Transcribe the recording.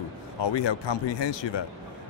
We have comprehensive.